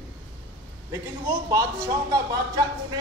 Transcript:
लेकिन वो बादशाहों का बादशाह उन्हें।